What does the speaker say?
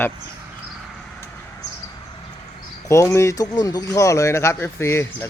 โครงมีทุกรุ่นทุกยี่ห้อเลยนะครับ FC นะ